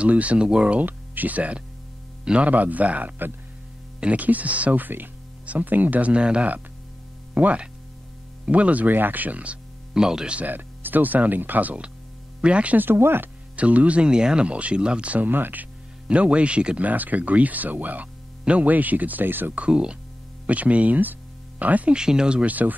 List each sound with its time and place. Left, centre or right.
0.0 s speech: right
0.7 s speech: right
4.8 s speech: right
9.9 s speech: centre
10.3 s speech: right
12.7 s speech: right
13.6 s speech: right
15.2 s speech: right
19.6 s speech: centre
21.9 s speech: centre
22.4 s speech: right